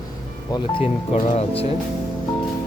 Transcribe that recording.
Polythene করা আছে।